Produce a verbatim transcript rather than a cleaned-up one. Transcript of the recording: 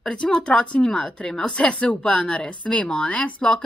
Recimo otroci nimajo treme, vse se upajo narediti, vemo, a ne, sploh.